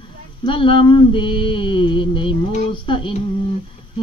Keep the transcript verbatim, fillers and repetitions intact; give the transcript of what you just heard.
Na lam di nei mu sa in.